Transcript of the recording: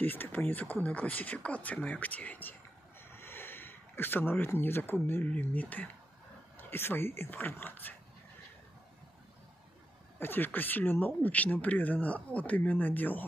Действия по незаконной классификации моей activity. Устанавливать незаконные лимиты и своей информации. А слишком сильно научно предано вот именно делу.